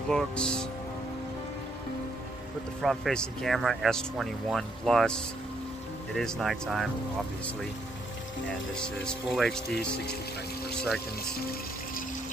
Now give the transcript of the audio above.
Looks with the front-facing camera, S21 Plus. It is nighttime, obviously, and this is full HD, 60 frames per second.